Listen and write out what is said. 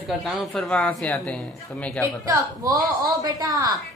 करता हूँ, फिर वहाँ से आते हैं, तुम्हें क्या पता। टिकटॉक वो ओ बेटा।